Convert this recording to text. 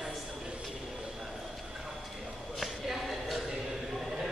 Cocktail.